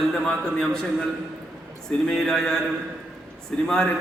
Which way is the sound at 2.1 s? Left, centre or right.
Centre.